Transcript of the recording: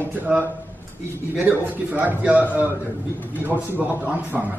Und ich werde oft gefragt, ja, wie hat es überhaupt angefangen?